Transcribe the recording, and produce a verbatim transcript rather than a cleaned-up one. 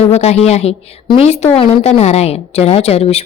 सर्व काही आहे. मीच तो अनंत नारायण, चराचर विश्व.